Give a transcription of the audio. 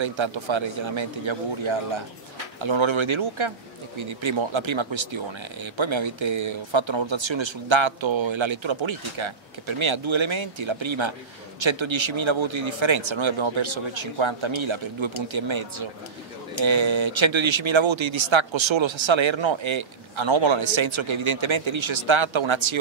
Intanto fare chiaramente gli auguri all'onorevole De Luca, e quindi la prima questione. E poi mi avete fatto una valutazione sul dato e la lettura politica, che per me ha due elementi. La prima, 110.000 voti di differenza, noi abbiamo perso per 50.000, per 2 punti e mezzo. 110.000 voti di distacco solo a Salerno è anomalo, nel senso che evidentemente lì c'è stata un'azione.